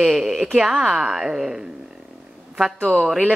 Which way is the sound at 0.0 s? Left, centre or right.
Centre.